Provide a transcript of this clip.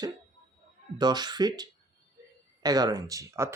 10 fit 11 ইঞ্চি। অর্থাৎ।